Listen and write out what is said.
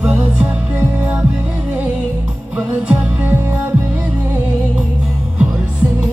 बजाते आबे रे, बजाते आबे रे।